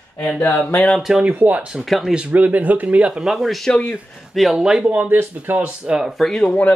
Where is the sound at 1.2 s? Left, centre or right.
Right.